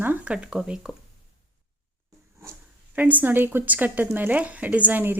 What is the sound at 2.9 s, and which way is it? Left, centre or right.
A woman's voice, right.